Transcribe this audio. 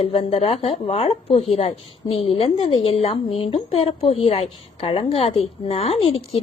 செல்வந்தராக வாழப்போகிறாய். நீ இழந்ததையெல்லாம் மீண்டும் பெறப்போகிறாய். கலங்காதே, நான் இருக்கிறேன்.